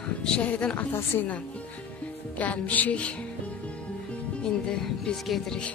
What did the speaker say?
Şəhidin atası ilə gəlmişik. İndi biz gedirik.